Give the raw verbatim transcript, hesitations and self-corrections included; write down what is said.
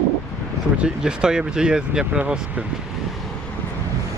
Tu będzie, gdzie stoję, będzie jezdnia prawoskręt.